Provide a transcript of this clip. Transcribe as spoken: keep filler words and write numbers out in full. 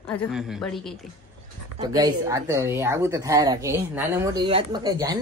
હજુ બળી ગઈ હતી. તો ગાઈસ, આ તો આવું તો થાય રાખે, નાના મોટી વાતમાં કઈ ધ્યાન.